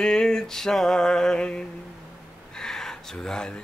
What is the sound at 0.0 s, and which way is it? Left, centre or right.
Music, centre.